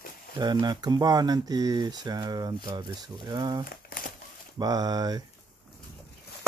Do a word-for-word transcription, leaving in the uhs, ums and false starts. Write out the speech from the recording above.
Dan uh, kembar nanti saya hantar besok ya. Bye.